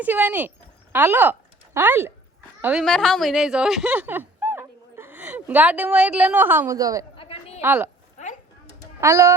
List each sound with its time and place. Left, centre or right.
0.0 s speech: centre
7.2 s a sound: left
7.6 s speech: centre
9.0 s speech: centre